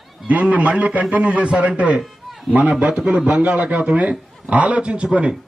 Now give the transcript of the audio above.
దీన్ని మళ్ళీ కంటిన్యూ చేశారంటే మన బతుకులు బంగాళాఖాతమే. ఆలోచించుకొని.